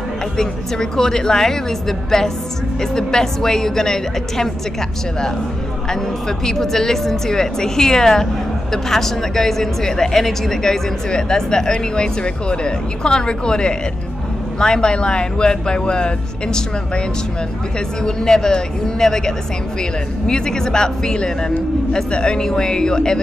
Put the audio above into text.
I think to record it live is the best way you're going to attempt to capture that. And for people to listen to it, to hear the passion that goes into it, the energy that goes into it, that's the only way to record it. You can't record it in line by line, word by word, instrument by instrument, because you never get the same feeling. Music is about feeling, and that's the only way you're ever